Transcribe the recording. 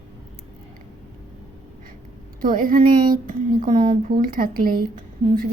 তো এখানে কোনো ভুল থাকলে মুছে।